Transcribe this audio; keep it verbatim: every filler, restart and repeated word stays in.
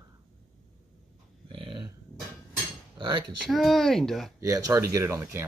Yeah. I can see it. Kinda. Yeah, it's hard to get it on the camera.